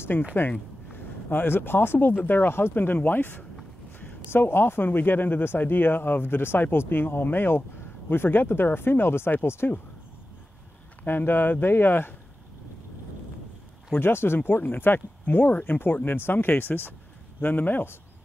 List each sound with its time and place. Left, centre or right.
0.0 s speech: left
9.6 s speech: left
11.1 s speech: left
13.9 s speech: left
14.6 s speech: left